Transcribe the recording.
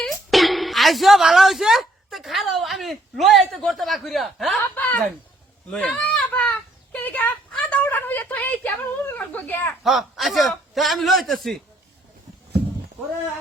আইসো ভালো হইছে তো খারাও, আমি লই আইতে করতে বাকুরিয়া। হ্যাঁ। আব্বা। যাই, লই আই. আবা কেলিগা আদা উড়ান হইয়া থই আইছি, আবার উড়ান লাগবো গিয়া। হ্যাঁ, আচ্ছা, তা আমি লই আইতেছি। ওরে।